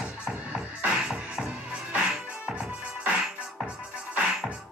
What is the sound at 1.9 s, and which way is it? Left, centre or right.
Music, right.